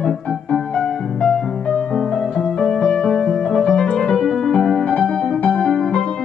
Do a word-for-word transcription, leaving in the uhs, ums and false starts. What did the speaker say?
(no speech)